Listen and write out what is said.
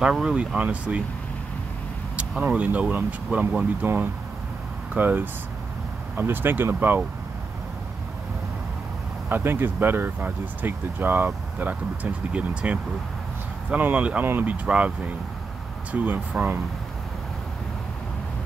I really, honestly, I don't really know what I'm going to be doing, because I'm just thinking about, I think it's better if I just take the job that I could potentially get in Tampa. So I don't want to be driving to and from.